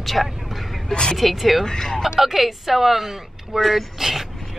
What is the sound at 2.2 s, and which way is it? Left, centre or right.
A woman's voice, centre.